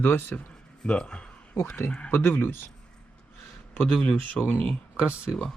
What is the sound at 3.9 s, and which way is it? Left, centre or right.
Speech, left.